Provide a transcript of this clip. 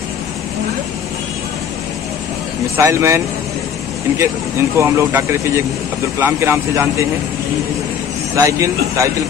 Missile man, जिनको हम लोग डॉक्टर APJ Abdul Kalam के नाम से जानते हैं। साइकिल।